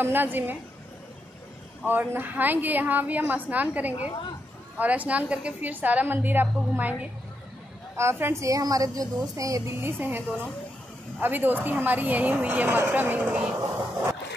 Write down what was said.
यमुना जी में और नहाएंगे। यहाँ भी हम स्नान करेंगे और स्नान करके फिर सारा मंदिर आपको घुमाएंगे। फ्रेंड्स ये हमारे जो दोस्त हैं ये दिल्ली से हैं दोनों। अभी दोस्ती हमारी यहीं हुई है, मथुरा में हुई है।